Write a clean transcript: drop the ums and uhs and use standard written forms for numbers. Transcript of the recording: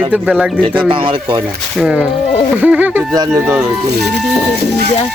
তো বেলাক দিতে। এটা তো আমার কয় না। হ্যাঁ। জানলে তো।